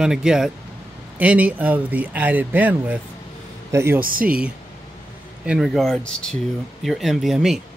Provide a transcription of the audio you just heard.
Going to get any of the added bandwidth that you'll see in regards to your NVMe.